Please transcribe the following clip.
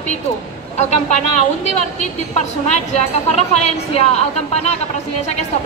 Pitu, el campanar, un divertit personatge que fa referència al campanar que presideix aquesta